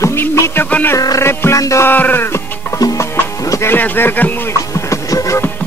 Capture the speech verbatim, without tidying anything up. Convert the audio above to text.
Tú mismito con el resplandor, no te le acercas mucho.